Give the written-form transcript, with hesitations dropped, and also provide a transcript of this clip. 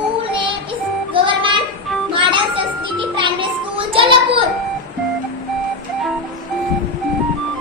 School name is Government Model Sanskriti Primary School, Chalapur.